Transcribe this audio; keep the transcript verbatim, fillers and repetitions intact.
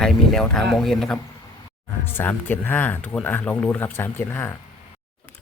ครมีแนวทางมองเห็นนะครับ สามเจ็ดห้าทุกคนอ่ะลองดูนะครับสามเจ็ดห้า